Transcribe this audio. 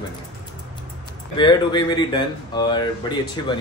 Beard हो गई मेरी डन और बड़ी अच्छी बनी।